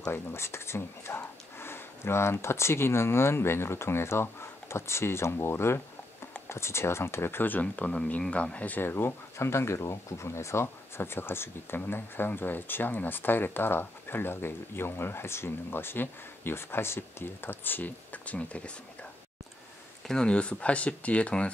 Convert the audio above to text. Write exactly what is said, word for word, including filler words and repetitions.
있는 것이 특징입니다. 이러한 터치 기능은 메뉴를 통해서 터치 정보를 터치 제어 상태를 표준 또는 민감, 해제로 삼 단계로 구분해서 설정할 수 있기 때문에 사용자의 취향이나 스타일에 따라 편리하게 이용을 할 수 있는 것이 이오스 팔십 디의 터치 특징이 되겠습니다. 캐논 이오스 팔십 디의 동영상